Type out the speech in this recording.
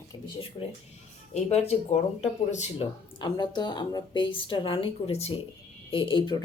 বিশেষ করে এইবার যে গরমটা পড়েছিল, আমরা পেজটা রানই করেছি এই প্রোডাক্ট।